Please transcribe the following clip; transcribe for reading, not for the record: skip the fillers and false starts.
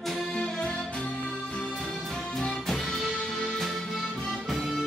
(no speech)